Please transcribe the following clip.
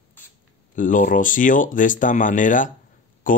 Lo rocío de esta manera.